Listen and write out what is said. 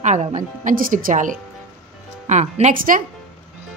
ఆగా, మంచి స్టిక్ చేయాలి. నెక్స్ట్.